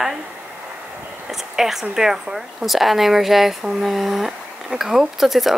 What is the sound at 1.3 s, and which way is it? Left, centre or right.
Speech, centre.